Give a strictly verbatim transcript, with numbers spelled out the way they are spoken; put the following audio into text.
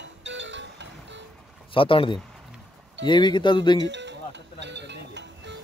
सात आठ दिन। ये भी कितना दूध देंगी?